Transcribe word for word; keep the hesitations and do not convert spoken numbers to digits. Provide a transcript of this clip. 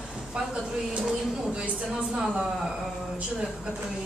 Файл, который был, ну, то есть она знала э, человека, который